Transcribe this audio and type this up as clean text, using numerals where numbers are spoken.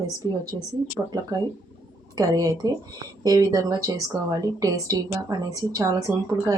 Recipe వచ్చేసి పొట్లకాయ curry అయితే ఏ విధంగా చేసుకోవాలి టేస్టీగా అనేసి చాలా సింపుల్గా.